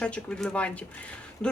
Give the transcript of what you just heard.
Від Левантів.